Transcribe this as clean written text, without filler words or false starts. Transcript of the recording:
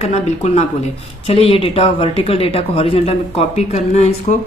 करना बिल्कुल ना भूले। चलिए ये data, vertical data को हॉरिजॉन्टल में कॉपी करना है इसको।